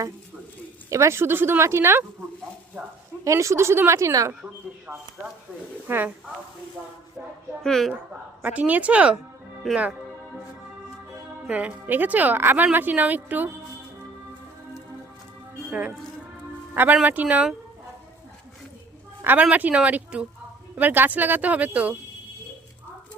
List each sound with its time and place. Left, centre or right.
0.9 s speech: right
3.2 s speech: right
7.6 s speech: centre
8.4 s speech: centre
9.6 s speech: centre
11.4 s speech: centre
16.7 s speech: centre
19.2 s speech: right